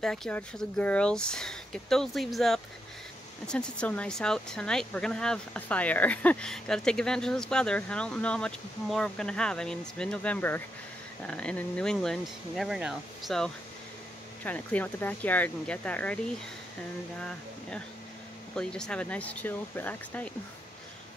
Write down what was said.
Backyard for the girls. Get those leaves up. And since it's so nice out tonight, we're gonna have a fire. Got to take advantage of this weather. I don't know how much more I'm gonna have. I mean, it's mid-November, and in New England, you never know. So, trying to clean up the backyard and get that ready. And yeah, hopefully you just have a nice, chill, relaxed night.